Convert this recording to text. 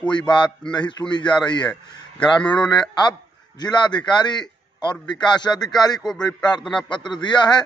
कोई बात नहीं सुनी जा रही है। ग्रामीणों ने अब जिलाधिकारी और विकास अधिकारी को भी प्रार्थना पत्र दिया है।